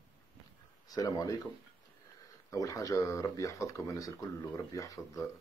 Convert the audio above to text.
السلام عليكم. أول حاجة ربي يحفظكم الناس الكل، وربي يحفظ.